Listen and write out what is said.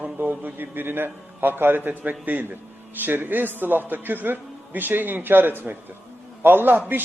Olduğu gibi birine hakaret etmek değildir. Şer'i ıstılahta küfür bir şeyi inkar etmektir. Allah bir